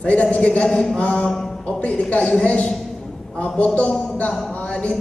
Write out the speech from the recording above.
Saya dah tiga kali operate dekat UH, potong dah ni.